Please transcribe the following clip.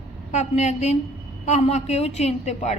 আপনি একদিন আমাকেও চিনতে পারবেন।